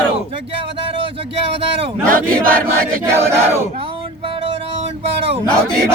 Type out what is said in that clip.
જગ્યા વધારો, જગ્યા વધારો. 9થી 12માં જગ્યા વધારો. રાઉન્ડ પાડો, રાઉન્ડ પાડો. 9થી.